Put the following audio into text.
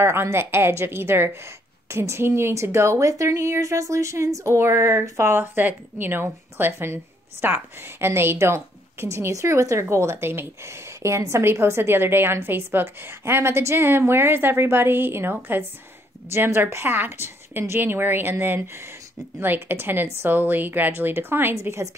Are on the edge of either continuing to go with their New Year's resolutions or fall off the, cliff and stop, and they don't continue through with their goal that they made. And somebody posted the other day on Facebook, I'm at the gym, where is everybody? Because gyms are packed in January, and then like attendance slowly, gradually declines because